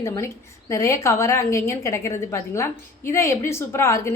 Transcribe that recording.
இந்த மணிக்கு நிறைய கவராக அங்கே இங்கேன்னு கிடைக்கிறது பார்த்தீங்களா. இதை எப்படி சூப்பராக ஆர்கனைஸ்.